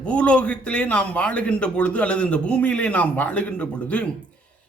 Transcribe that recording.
பூலோகத்திலே நாம் வாழுகின்ற பொழுது அல்லது இந்த பூமியிலே நாம் வாழுகின்ற பொழுது